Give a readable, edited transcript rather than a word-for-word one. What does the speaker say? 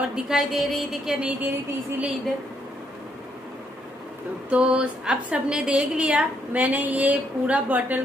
और दिखाई दे रही थी क्या नहीं दे रही थी, इसीलिए इधर तो आप सबने देख लिया। मैंने ये पूरा बॉटल।